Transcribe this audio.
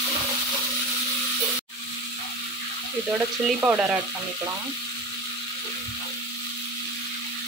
இதோட chilli powder add பண்ணிக்கலாம்.